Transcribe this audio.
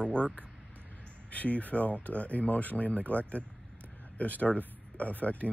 Work. She felt emotionally neglected. It started affecting